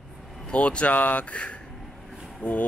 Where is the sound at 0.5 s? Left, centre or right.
Left.